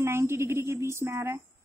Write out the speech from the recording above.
90 degree के बीच में आ रहा है।